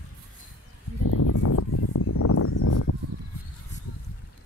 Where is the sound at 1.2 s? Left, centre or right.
Left.